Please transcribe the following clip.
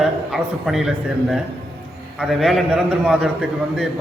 அரசு பணியில் சேர்ந்தேன். அதை வேலை நிரந்தரமாகிறதுக்கு வந்து.